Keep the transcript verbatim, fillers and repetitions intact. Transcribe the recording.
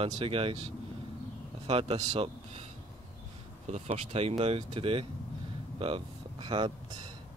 Guys, I've had this up for the first time now today, but I've had.